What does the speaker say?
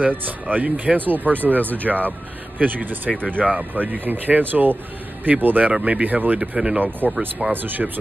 You can cancel a person who has a job because you can just take their job. You can cancel people that are maybe heavily dependent on corporate sponsorships.